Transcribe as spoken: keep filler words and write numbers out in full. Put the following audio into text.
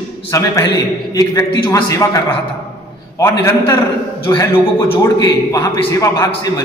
समय पहले एक व्यक्ति जो वहां सेवा कर रहा था और निरंतर जो है लोगों को जोड़ के वहां पे सेवा भाग से।